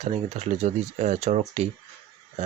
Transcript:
কিন্তু আসলে যদি চড়কটি।